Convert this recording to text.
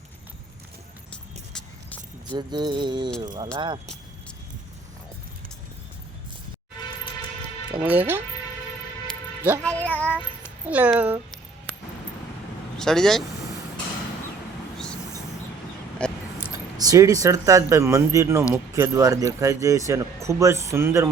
જય જય વાલા. તમે દેખા જા. હેલો, સડી જાય. સીડી ચડતા જ ભાઈ મંદિરનો મુખ્ય દ્વાર દેખાઈ જાય છે અને ખૂબ જ સુંદર.